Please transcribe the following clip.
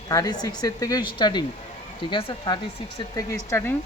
36-এর থেকে স্টার্টিং, ঠিক আছে? 36-এর থেকে স্টার্টিং।